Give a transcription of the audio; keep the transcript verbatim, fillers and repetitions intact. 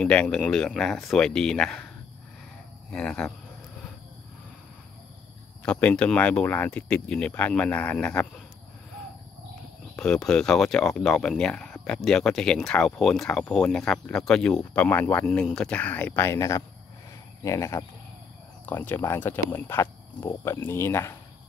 แดงๆเหลืองๆนะสวยดีนะ นี่นะครับ ก็เป็นต้นไม้โบราณที่ติดอยู่ในบ้านมานานนะครับ เผลอๆเขาก็จะออกดอกแบบนี้แป๊บเดียวก็จะเห็นขาวโพลนขาวโพลนนะครับแล้วก็อยู่ประมาณวันหนึ่งก็จะหายไปนะครับ เนี่ยนะครับ ก่อนจะบานก็จะเหมือนพัดโบกแบบนี้นะ